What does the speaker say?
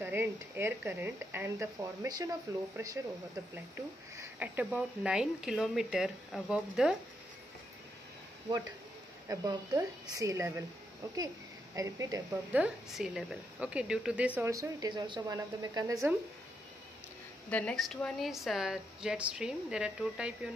Current, air current, and the formation of low pressure over the plateau at about 9 kilometer above the what? Above the sea level. Okay, I repeat, above the sea level. Okay, due to this also, it is also one of the mechanism. The next one is jet stream. There are two type,